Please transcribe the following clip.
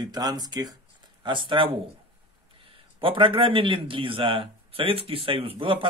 Британских островов. По программе Ленд-Лиза в Советский Союз было